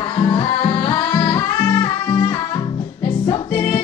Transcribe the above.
There's something in